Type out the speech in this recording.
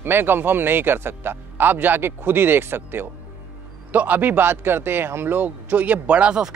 मैं कंफर्म नहीं कर सकता, आप जाके खुद ही देख सकते हो। तो अभी बात करते हैं हम लोग जो ये बड़ा सा।